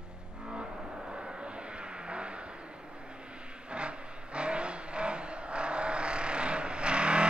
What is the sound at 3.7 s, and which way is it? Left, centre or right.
Vehicle, right.